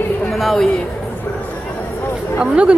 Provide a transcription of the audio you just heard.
Поминали її. А много.